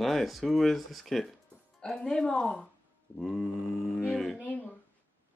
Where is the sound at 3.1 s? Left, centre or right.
Centre.